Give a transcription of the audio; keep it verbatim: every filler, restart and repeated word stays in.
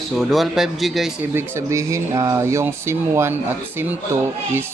So dual five G guys, ibig sabihin uh, yung SIM one at SIM two is